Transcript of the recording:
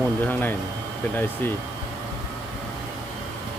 มูลอยู่ข้างในนี่เป็น IC.